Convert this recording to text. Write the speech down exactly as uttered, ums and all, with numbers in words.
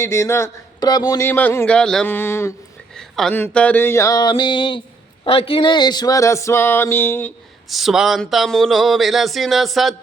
ప్రభుని మంగళం. అంతర్యామి అఖిలేశ్వర స్వామి స్వాంతములో వెలసిన సత్.